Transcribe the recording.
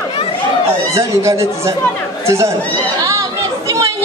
Ah, zani ngale tizani. Tizani. Ah, merci.